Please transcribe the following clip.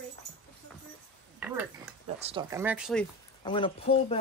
Brick got stuck. I'm going to pull back.